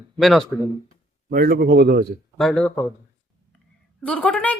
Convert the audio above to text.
Main hospital. বাড়ির লোককে খবর দেওয়া হয়েছে? বাড়ির লোকের খবর। দুর্ঘটনায়।